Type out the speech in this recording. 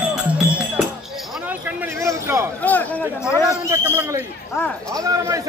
ஆனால் கண்மணி வீரபத்ரா, கமலங்களை ஆதாரமாய்.